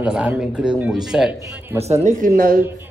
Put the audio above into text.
ដុល្លារមានគ្រឿងមួយ set។ ម៉ាស៊ីននេះគឺនៅ